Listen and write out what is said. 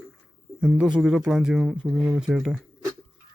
എന്തോ ശ്രുതിയുടെ പ്ലാൻ ചെയ്യണം, ശ്രുതി ചെയ്യട്ടെ.